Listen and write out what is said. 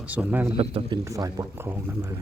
ส่วนมากนะครับจะเป็นฝ่ายปกครองนะมา